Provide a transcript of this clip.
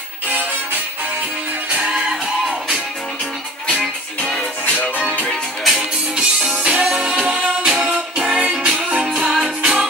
This is your celebration. Celebrate good times.